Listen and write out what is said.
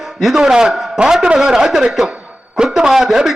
இதோ நான் பாண்டு மகாராஜனுக்கும் குந்துமா தேவி.